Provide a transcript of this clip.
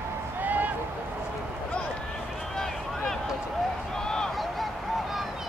Yeah, the president.